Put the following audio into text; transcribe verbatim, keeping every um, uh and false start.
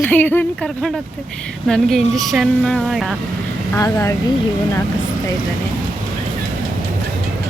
ಇವನ್ ಕರ್ಕೊಂಡು ಹೋಗ್ತೀವಿ. ನನಗೆ ಇಂಜೆಕ್ಷನ್, ಹಾಗಾಗಿ ಇವನು ಹಾಕಿಸ್ತಾ ಇದ್ದಾನೆ.